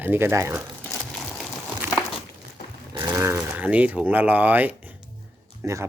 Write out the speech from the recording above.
อันนี้ก็ได้อ่ะ อันนี้ถุงละ100นะครับ